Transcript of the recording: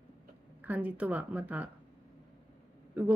感じとはまた動